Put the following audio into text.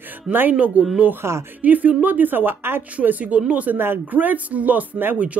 Na no go know her. If you know this our actress, you go know say na great loss na we just.